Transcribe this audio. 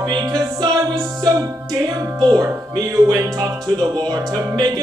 Because I was so damn bored, me went off to the war to make it.